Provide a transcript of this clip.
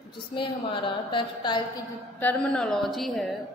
जिसमें हमारा टेक्सटाइल की जो टर्मिनोलॉजी है।